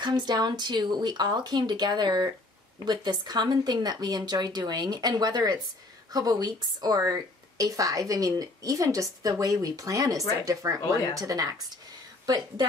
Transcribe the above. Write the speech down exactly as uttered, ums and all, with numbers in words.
Comes down to we all came together with this common thing that we enjoy doing, and whether it's Hoboweeks or A five, I mean, even just the way we plan is right. so different one oh, yeah. to the next. But that